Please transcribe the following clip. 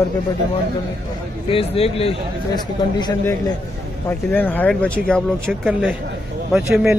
रुपये पर डिमांड कर ले। फेस देख ले, फेस की कंडीशन देख ले, बाकी लेन हाइट बच्चे की आप लोग चेक कर ले। बच्चे में।